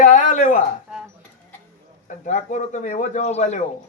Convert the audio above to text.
આયા લેવા. અને ઠાકોરો તમે એવો જવાબ આલ્યો.